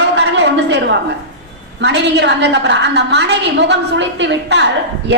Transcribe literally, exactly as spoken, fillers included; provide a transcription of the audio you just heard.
உறவுக்காரங்களும் ஒண்ணு சேருவாங்க. மனைவிங்கிற வந்ததுக்கு அப்புறம் அந்த மனைவி முகம் சுளித்து விட்டால்.